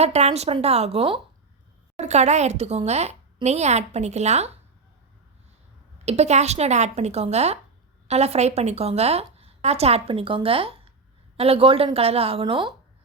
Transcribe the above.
டிரான்ஸ்பரண்ட்டாக ஆகும். ஒரு கடாய் எடுத்துக்கோங்க. நெய் ஆட் பண்ணிக்கலாம். இப்போ cashew nut add பண்ணிக்கோங்க. நல்லா ஃப்ரை பண்ணிக்கோங்க. திராட்சை ஆட் பண்ணிக்கோங்க. நல்லா கோல்டன் கலரில் ஆகணும்.